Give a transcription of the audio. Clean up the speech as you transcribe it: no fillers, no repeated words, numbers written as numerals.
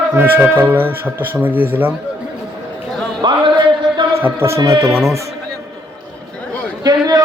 আমি সকালে 7টার সময় গিয়েছিলাম। 7টার সময় তো মানুষ।